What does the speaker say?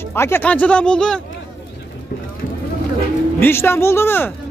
Aka, qanchadan bo'ldi? 5 dan bo'ldimi?